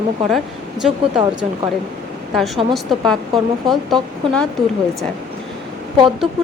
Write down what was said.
করার যোগ্যতা অর্জন করেন। তার সমস্ত পাপ কর্মফল তৎক্ষণাৎ দূর হয়ে যায়। পদ্মপুরাণ।